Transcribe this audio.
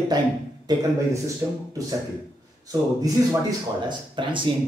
Time taken by the system to settle. So this is what is called as transient.